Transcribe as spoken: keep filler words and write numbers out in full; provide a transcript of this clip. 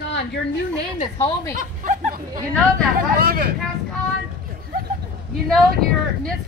On. Your new name is Homie. You know that, right, Mister Cascon? You know your Miss.